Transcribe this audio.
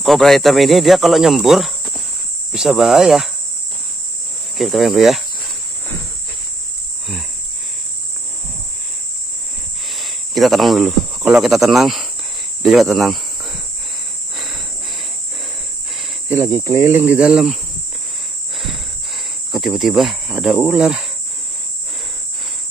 Kobra hitam ini dia kalau nyembur bisa bahaya. Oke, kita main dulu ya. Kita tenang dulu. Kalau kita tenang, dia juga tenang. Dia lagi keliling di dalam. Kok tiba-tiba ada ular.